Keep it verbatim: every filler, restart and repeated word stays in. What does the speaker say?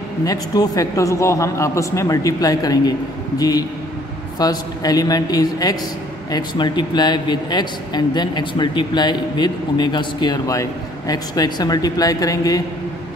Next two factors को हम आपस में मल्टीप्लाई करेंगे जी। First element is x, x multiply with x and then x multiply with omega square y। X को x से multiply करेंगे।